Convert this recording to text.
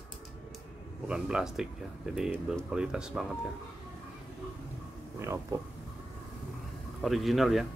Bukan plastik ya, jadi berkualitas banget ya. Ini Oppo original ya.